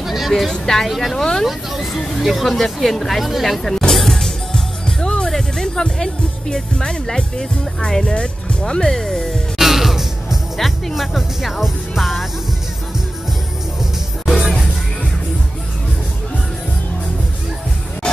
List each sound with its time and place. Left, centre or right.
0.0 s vehicle: centre
0.3 s speech: centre
1.1 s speech: centre
1.4 s speech: centre
3.9 s music: centre
5.2 s speech: centre
8.6 s speech: centre
9.6 s music: centre
10.9 s speech: centre
14.2 s music: centre
18.0 s music: left